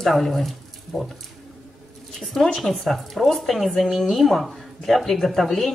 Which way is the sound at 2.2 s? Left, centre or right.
Centre.